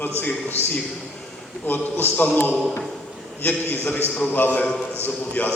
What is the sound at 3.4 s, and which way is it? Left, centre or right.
A man's voice, left.